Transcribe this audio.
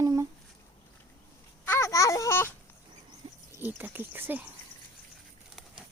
આ ગામ હે. ઈ તો કીક છે.